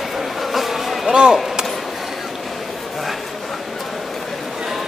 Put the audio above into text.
바로.